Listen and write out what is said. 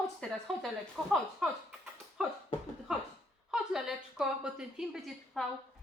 Chodź teraz, chodź, laleczko, chodź, chodź, chodź, chodź, chodź, laleczko, bo ten film będzie trwał.